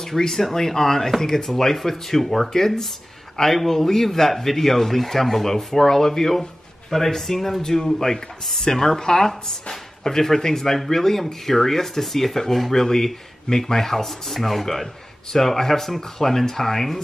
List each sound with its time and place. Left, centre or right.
0.2 s speech: centre